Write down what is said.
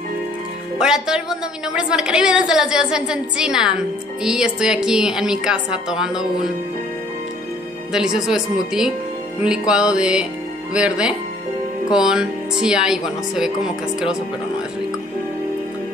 Hola a todo el mundo, mi nombre es Marcaribe desde la ciudad de Shenzhen, China. Y estoy aquí en mi casa tomando un delicioso smoothie, un licuado de verde con chía y bueno, se ve como que asqueroso, pero no es rico.